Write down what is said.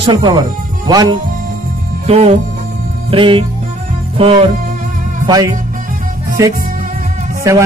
Power 1 2 3 4 5 6 7.